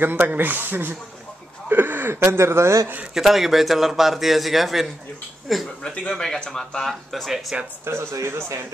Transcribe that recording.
Genteng nih. Kan ceritanya kita lagi bachelor party ya si Kevin. Berarti gue pakai kacamata terus ya, terus itu si.